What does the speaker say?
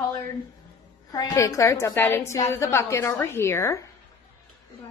Colored crayon. Okay, Claire, dump that into the bucket over here.